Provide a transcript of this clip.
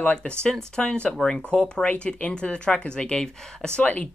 I like the synth tones that were incorporated into the track as they gave a slightly